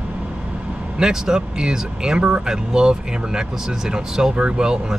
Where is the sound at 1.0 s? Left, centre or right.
Centre.